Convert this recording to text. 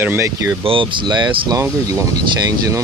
It'll make your bulbs last longer. You won't be changing them.